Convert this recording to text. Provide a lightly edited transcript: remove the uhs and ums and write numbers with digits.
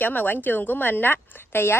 Chỗ mà quảng trường của mình đó thì ở.